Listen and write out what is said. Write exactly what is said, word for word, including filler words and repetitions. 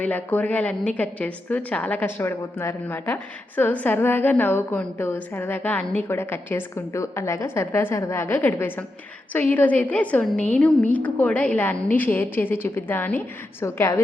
ఇలా కూరగాయలన్నీ కట్ చేస్తూ చాలా కష్టపడిపోతున్నారనమాట. సో సరదాగా నవ్వుకుంటూ సరదాగా అన్నీ కూడా కట్ చేసుకుంటూ అలాగా సరదా సరదాగా గడిపేశాం. సో ఈరోజైతే సో నేను మీకు కూడా ఇలా అన్నీ షేర్ చేసి చూపిద్దామని సో క్యాబేజ్.